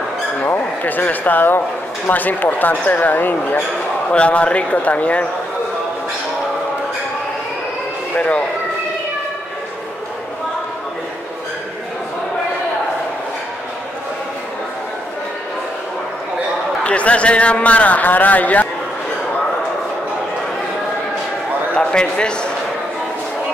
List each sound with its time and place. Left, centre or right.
0.4 s a man's voice: left
16.8 s a man's voice: centre
21.7 s a sound: centre